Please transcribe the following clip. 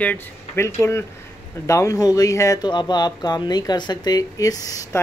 बिल्कुल डाउन हो गई है, तो अब आप काम नहीं कर सकते। इस।